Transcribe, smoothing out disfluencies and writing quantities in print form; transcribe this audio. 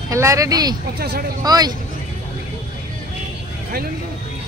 ହେଲା ରେଡି? ଓଇ।